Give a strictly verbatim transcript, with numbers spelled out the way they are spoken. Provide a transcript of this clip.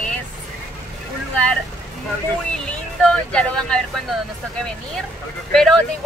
Es un lugar muy lindo, ya lo van a ver cuando nos toque venir, pero de igual.